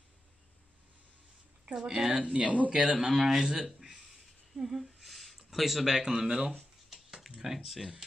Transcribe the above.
Do I look at it? And yeah, look at it, memorize it. Place it back in the middle. Okay. See it.